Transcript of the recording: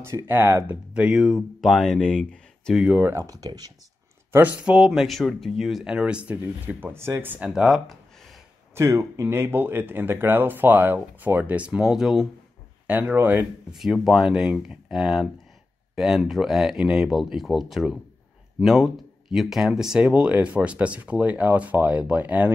To add the ViewBinding to your applications. First of all, make sure to use Android Studio 3.6 and up to enable it in the Gradle file for this module, Android ViewBinding and Android enabled equal true. Note, you can disable it for a specific layout file by adding